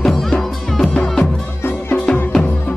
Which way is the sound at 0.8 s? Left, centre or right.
Left.